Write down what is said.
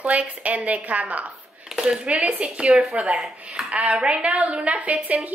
Clicks and they come off. So it's really secure for that. Right now Luna fits in